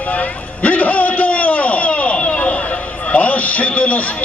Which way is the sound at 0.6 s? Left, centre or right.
Left.